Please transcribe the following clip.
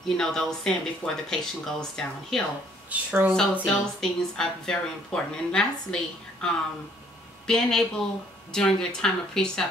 You know, those saying before the patient goes downhill. True. So those things are very important. And lastly, being able during your time of